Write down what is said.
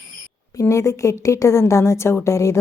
പിന്നെ ഇത് കെട്ടിയിട്ടത് എന്താണെന്ന് വെച്ചാൽ കൂട്ടുകാരെ, ഇത്